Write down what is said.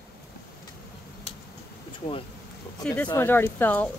Which one? See, this one's already fell.